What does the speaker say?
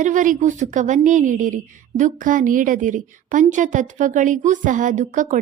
ಸರ್ವರಿಗೂ ಸುಖವನ್ನೇ ನೀಡಿರಿ, ದುಃಖ ನೀಡದಿರಿ. ಪಂಚತತ್ವಗಳಿಗೂ ಸಹ ದುಃಖ.